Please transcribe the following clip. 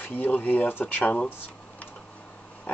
Feel here the channels.